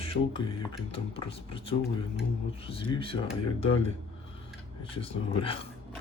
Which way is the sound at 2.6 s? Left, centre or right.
Centre.